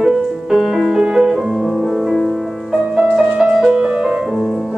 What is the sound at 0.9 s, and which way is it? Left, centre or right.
Music, centre.